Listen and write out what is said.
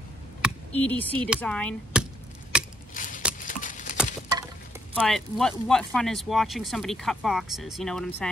EDC design. But what fun is watching somebody cut boxes, you know what I'm saying?